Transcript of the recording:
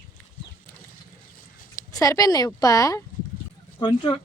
సరిపోయింది ఉప్పా? కొంచెం.